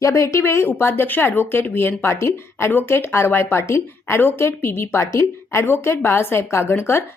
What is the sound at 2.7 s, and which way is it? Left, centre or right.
A woman's voice, left.